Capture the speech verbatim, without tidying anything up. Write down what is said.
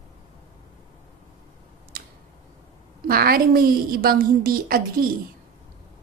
Maaaring may ibang hindi agree.